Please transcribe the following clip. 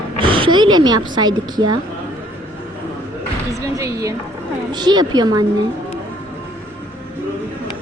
Şöyle mi yapsaydık ya? Düzgünce yiyin. Bir şey yapıyorum anne.